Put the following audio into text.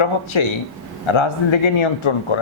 হচ্ছে রাজনীতিকে নিয়ন্ত্রণ করা।